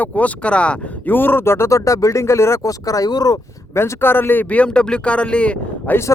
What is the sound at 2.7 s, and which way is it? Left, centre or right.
Speech, left.